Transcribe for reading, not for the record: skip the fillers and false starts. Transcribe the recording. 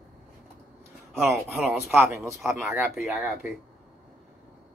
Hold on, hold on. Let's pop him. Let's pop him. I gotta pee. I gotta pee.